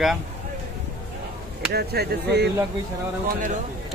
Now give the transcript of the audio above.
এটা চাইতেছি 15।